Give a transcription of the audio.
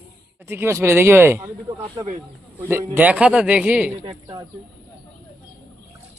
তুই কি মাছ পেলি দেখি ভাই? আমি দুটো কাতলা পেয়েছি। দেখা তা দেখি। একটা আছে।